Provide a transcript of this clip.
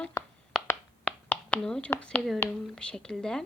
Bunu çok seviyorum bu şekilde.